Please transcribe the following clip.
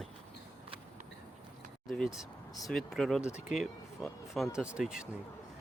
Дивіться, світ природи такий фантастичний.